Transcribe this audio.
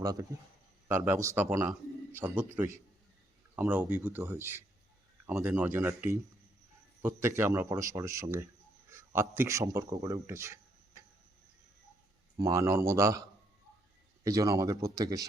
থেকে তার ব্যবস্থাপনা সর্বত্রই আমরা অভিভূত হয়েছি। আমাদের নজনের টিম প্রত্যেকে আমরা পরস্পরের সঙ্গে আত্মিক সম্পর্ক গড়ে উঠেছে। মা নর্মদা এই জন্য আমাদের প্রত্যেকের।